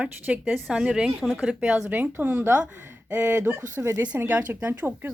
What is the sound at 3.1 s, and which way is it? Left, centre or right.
A woman's voice, right.